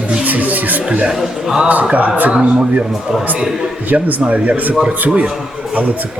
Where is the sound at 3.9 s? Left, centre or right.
Right.